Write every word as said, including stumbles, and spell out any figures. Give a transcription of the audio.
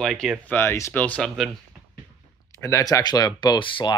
Like if uh, you spill something, and that's actually on both slots.